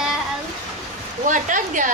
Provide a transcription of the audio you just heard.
वो अटक गया।